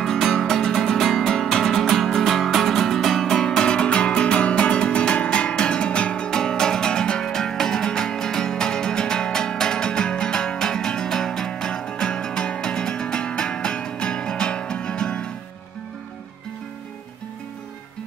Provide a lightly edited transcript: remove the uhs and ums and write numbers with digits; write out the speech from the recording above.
(no speech)